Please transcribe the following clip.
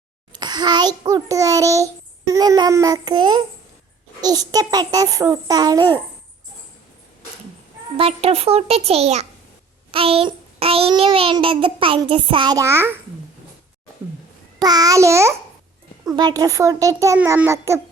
Hi കൂട്ടുകാരെ, ഇന്ന് നമുക്ക് ഇഷ്ടപ്പെട്ട ഫ്രൂട്ടാണ് ബട്ടർ ഫ്രൂട്ട് ചെയ്യാം. അതിന് വേണ്ടത് പഞ്ചസാര, പാല്. ബട്ടർ ഫ്രൂട്ടിട്ട് നമുക്ക്.